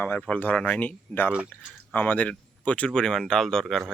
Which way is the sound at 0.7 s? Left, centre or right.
Left.